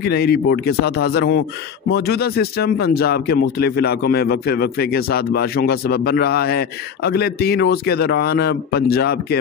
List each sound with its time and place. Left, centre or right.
0.0 s speech: left